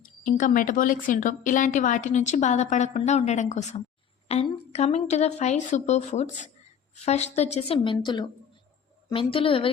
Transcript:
ఇంకా metabolic syndrome ఇలాంటి వాటి నుంచి బాధపడకుండా ఉండడం కోసం. And coming to the 5 super foods, first వచ్చేసి మెంతులు. మెంతులు ఎవరికి